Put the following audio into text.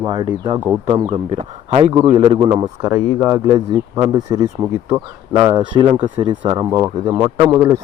ಆಡಿದ ಗೌತಮ್ ಗಂಭೀರ್. ಹಾಯ್ ಗುರು, ಎಲ್ಲರಿಗೂ ನಮಸ್ಕಾರ. ಈಗಾಗಲೇ ಜಿಂಬಾಬ್ವೆ ಸೀರೀಸ್ ಮುಗೀತು, ಶ್ರೀಲಂಕಾ ಸೀರೀಸ್ ಆರಂಭವಾಗಿದೆ. ಮೊಟ್ಟ ಮೊದಲ.